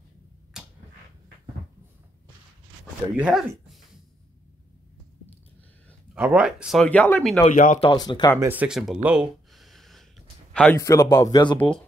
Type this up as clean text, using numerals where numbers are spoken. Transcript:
There you have it. All right. So y'all let me know y'all thoughts in the comment section below. How you feel about Vezibl.